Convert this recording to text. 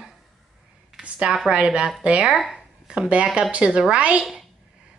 Stop right about there. Come back up to the right.